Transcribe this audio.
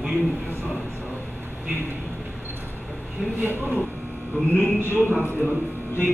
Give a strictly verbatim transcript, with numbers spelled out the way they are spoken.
모임 활성화해서 저희들이 현재 어느 금융지원단체는 저희.